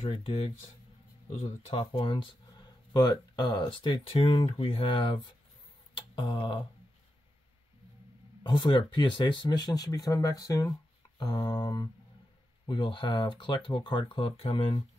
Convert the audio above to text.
Diggs. Those are the top ones. But stay tuned. We have hopefully our PSA submission should be coming back soon. We will have Collectible Card Club coming.